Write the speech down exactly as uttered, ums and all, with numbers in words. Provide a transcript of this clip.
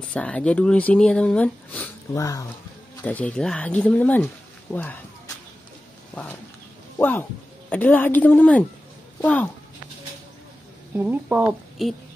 Saja dulu di sini ya teman-teman. Wow, kita cari lagi teman-teman. Wah, wow, wow, ada lagi teman-teman. Wow, ini pop it.